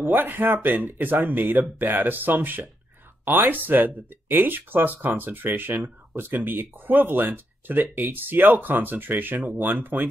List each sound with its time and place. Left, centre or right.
0.0 s speech: right